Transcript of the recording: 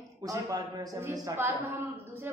उसी पार्क में से हमने स्टार्ट किया। हम दूसरे।